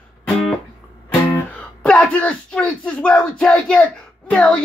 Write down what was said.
Back to the streets is where we take it. Million.